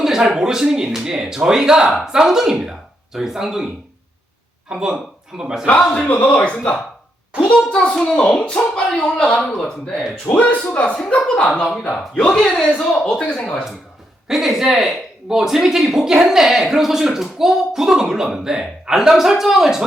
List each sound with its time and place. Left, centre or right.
0.0 s speech: centre
4.7 s speech: centre
6.1 s a man's voice: left; by 9.0 s centre
9.4 s speech: centre
9.6 s a child's voice: centre
10.2 s a man's voice: left
11.6 s a child's voice: centre
14.3 s speech: centre